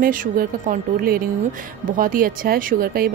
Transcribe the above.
मैं शुगर का कॉन्टूर ले रही हूँ, बहुत ही अच्छा है शुगर का ये।